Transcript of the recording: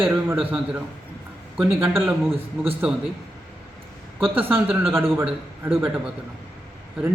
2023 సంవత్సరం కొన్ని గంటల్లో ముగుస్తూ ఉంది. కొత్త సంవత్సరంలోకి అడుగు పెట్టబోతున్నాం.